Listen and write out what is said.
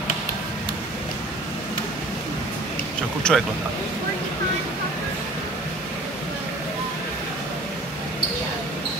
Kako čovjek gleda.